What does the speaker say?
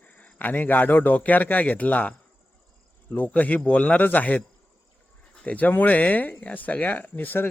आणि गाढव डोक्यावर का घेतला, लोक ही बोलणारच आहेत. त्याच्यामुळे या सगळ्या निसर्ग.